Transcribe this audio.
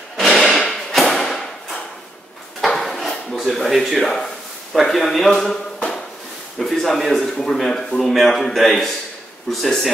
Você vai retirar. Tá aqui a mesa. Eu fiz a mesa de comprimento por 1,10 m por 60.